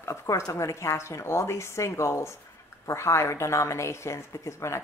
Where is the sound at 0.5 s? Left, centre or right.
Left.